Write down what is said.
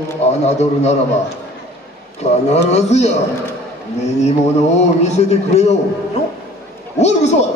侮るならば必ずや目に物を見せてくれよ。我こそは。